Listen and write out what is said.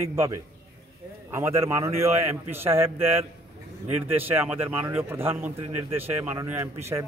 ভাবে আমাদের মাননীয় এমপি সাহেবদের নির্দেশে, আমাদের মাননীয় প্রধানমন্ত্রীর নির্দেশে, মাননীয় এমপি সাহেব।